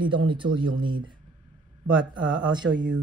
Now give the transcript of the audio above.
The only tool you'll need, but I'll show you